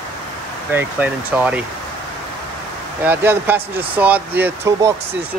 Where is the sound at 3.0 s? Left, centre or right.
Centre.